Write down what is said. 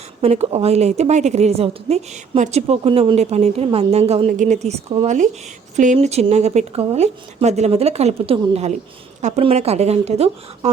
మనకు ఆయిల్ అయితే బయటకు రిలీజ్ అవుతుంది. మర్చిపోకుండా ఉండే పని ఏంటంటే మందంగా ఉన్న గిన్నె తీసుకోవాలి, ఫ్లేమ్ని చిన్నగా పెట్టుకోవాలి, మధ్యలో మధ్యలో కలుపుతూ ఉండాలి. అప్పుడు మనకు అడగంటదు.